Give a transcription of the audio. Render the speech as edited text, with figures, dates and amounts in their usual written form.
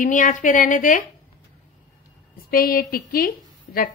धीमी आंच पे रहने दे। इस पे ये टिक्की रख।